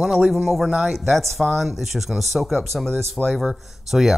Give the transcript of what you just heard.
Want to leave them overnight? That's fine. It's just going to soak up some of this flavor.